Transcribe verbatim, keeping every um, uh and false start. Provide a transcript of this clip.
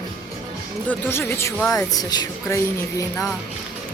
Ду- Дуже відчувається, що в країні війна.